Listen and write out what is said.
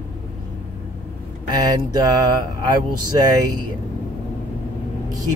And I will say, keep